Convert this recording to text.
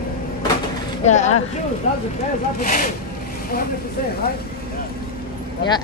Yeah. Apple juice, that's the best apple juice. 100%, right? Yeah.